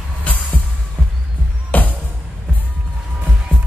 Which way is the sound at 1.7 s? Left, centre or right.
Left.